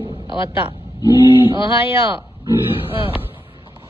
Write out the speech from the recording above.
終わった。おはよう。うん。